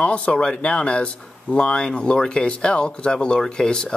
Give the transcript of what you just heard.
Also write it down as line lowercase l because I have a lowercase